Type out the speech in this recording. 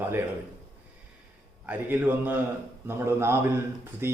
കാലയളവിൽ അരികിൽ വന്ന് നമ്മുടെ നാവിൽ പുതിയ.